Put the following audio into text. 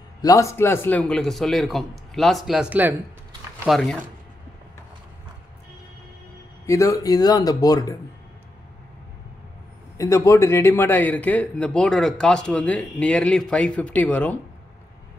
Last கிளாஸில் உங்களுக்கு சொல்லியிருக்கோம். லாஸ்ட் கிளாஸில் பாருங்கள், இதுதான் அந்த போர்டு. இந்த போர்டு ரெடிமேடாக இருக்குது. இந்த போர்டோட காஸ்ட் வந்து நியர்லி 550 வரும்.